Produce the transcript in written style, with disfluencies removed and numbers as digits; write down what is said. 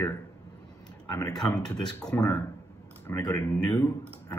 Here, I'm gonna come to this corner. I'm gonna go to new, and